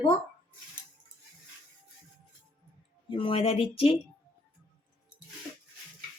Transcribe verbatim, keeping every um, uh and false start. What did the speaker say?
ময়দা দিচ্ছি।